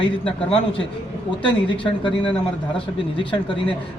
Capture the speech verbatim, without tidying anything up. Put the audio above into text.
કઈ રીતના કરવાનું છે, પોતે નિરીક્ષણ કરીને અને અમારા ધારાસભ્ય નિરીક્ષણ કરીને.